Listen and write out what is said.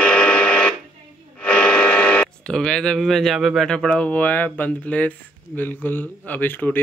तो गाइस अभी मैं जहाँ पे बैठा पड़ा हुआ है बंद प्लेस बिल्कुल, अभी स्टूडियो।